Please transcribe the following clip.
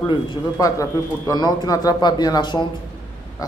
Je ne veux pas attraper pour toi. Non, tu n'attrapes pas bien la sonde. La